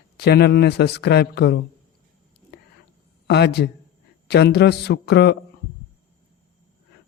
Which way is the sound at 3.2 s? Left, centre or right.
Left.